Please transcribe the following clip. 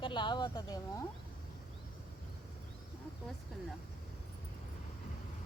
లావు అవుతుందేమో, కోసుకుందాం.